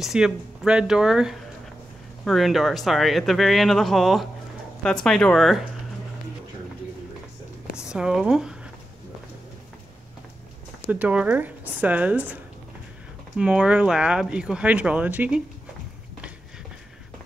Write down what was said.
You see a red door? Maroon door, sorry. At the very end of the hall, that's my door. So the door says Moore Lab Ecohydrology.